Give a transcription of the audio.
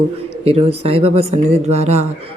ఈరోజు సాయిబాబా సన్నిధి ద్వారా.